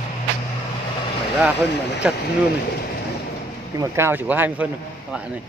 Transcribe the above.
73 phân mà nó chặt luôn này. Nhưng mà cao chỉ có 20 phân thôi các bạn này.